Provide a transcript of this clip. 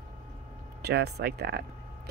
Just like that.